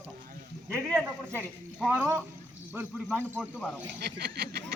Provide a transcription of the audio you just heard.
எதிரியா இருந்தா கூட சரி போறோம், ஒரு பிடி மண் போட்டு வரோம்.